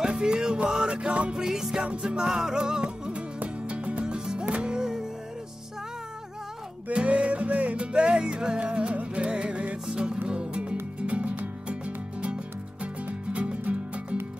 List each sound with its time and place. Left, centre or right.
0.1 s music: centre
1.4 s music: centre
3.1 s music: right
6.9 s music: right
11.0 s music: right